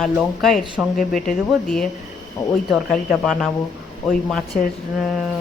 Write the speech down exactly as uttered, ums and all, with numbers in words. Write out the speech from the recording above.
লঙ্কা এর সঙ্গে বেটে দেবো, দিয়ে ওই তরকারিটা বানাবো। ওই মাছের।